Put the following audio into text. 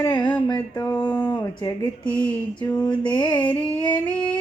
રમતો, જગથી જુદેરી એની.